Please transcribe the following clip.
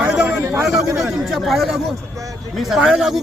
पाय लागू का तुमच्या? पाय लागू, पाय लागू.